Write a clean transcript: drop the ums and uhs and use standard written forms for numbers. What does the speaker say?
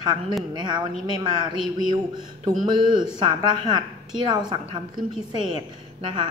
ครั้งหนึ่งนะคะ วันนี้เมย์มารีวิวถุงมือ 3 รหัสที่เราสั่งทำขึ้นพิเศษนะคะ